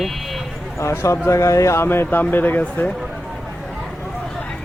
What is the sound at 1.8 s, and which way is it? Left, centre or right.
Speech, left.